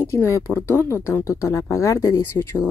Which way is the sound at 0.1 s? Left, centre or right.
Left.